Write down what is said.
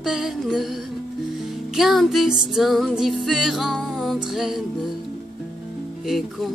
Peine qu'un destin différent entraîne et qu'on